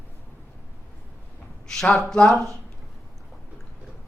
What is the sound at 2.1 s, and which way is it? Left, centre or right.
Speech, centre.